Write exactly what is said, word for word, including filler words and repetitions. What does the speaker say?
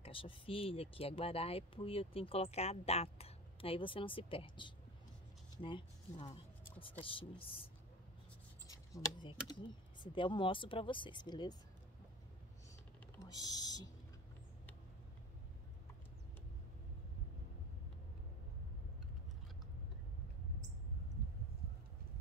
Caixa filha, aqui é Guaraipo, e eu tenho que colocar a data. Aí você não se perde, né? Ó, com as caixinhas. Vamos ver aqui. Se der, eu mostro pra vocês, beleza? Oxi.